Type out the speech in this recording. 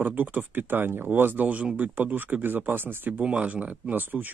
Продуктов питания. У вас должен быть подушка безопасности бумажная на случай.